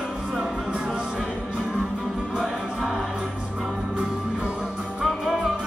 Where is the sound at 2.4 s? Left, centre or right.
Centre.